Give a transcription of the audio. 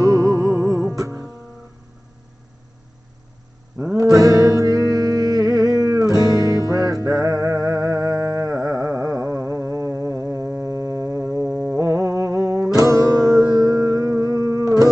Rain really press down.